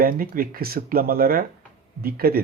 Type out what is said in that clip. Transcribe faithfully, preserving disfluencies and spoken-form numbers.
Güvenlik ve kısıtlamalara dikkat.